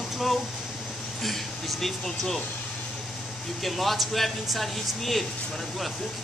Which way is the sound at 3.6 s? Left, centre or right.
Centre.